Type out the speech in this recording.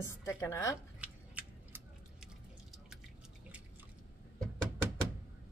Sticking up.